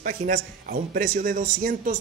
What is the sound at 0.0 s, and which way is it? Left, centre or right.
A man's voice, right.